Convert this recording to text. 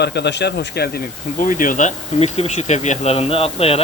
Arkadaşlar, hoş geldiniz. Bu videoda Mitsubishi tezgahlarında atlayarak